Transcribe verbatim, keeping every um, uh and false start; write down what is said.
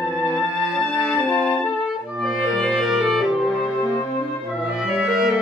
(no speech)